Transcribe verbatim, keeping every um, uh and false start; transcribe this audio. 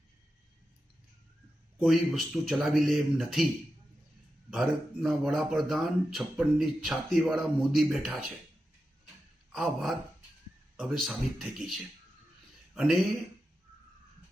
કોઈ વસ્તુ ચલાવી લે એમ નથી. ભારતના વડાપ્રધાન છપ્પનની છાતીવાળા મોદી બેઠા છે. આ વાત હવે સાબિત થઈ ગઈ છે અને.